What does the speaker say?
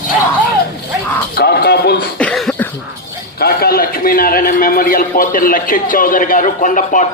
కాకా బుల్స్ కాకా లక్ష్మీనారాయణ మెమోరియల్ పోతిన లక్షిత్ చౌదరి గారు, కొండపాటు.